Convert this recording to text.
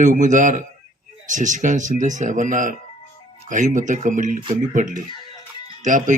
उमेदवार शशिकांत शिंदे साहेबांना काही मतं कमी कमी पडली, त्यापैकी.